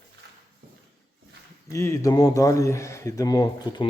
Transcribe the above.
І йдемо далі. Йдемо тут у